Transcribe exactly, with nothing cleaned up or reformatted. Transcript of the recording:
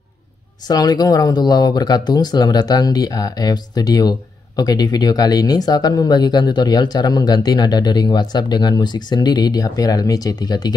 Assalamualaikum warahmatullahi wabarakatuh. Selamat datang di A F Studio. Oke, di video kali ini saya akan membagikan tutorial cara mengganti nada dering WhatsApp dengan musik sendiri di H P Realme C tiga puluh tiga.